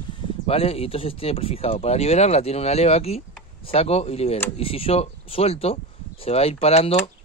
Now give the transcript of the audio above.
¿Vale? Y entonces tiene prefijado. Para liberarla tiene una leva aquí, saco y libero. Y si yo suelto, se va a ir parando.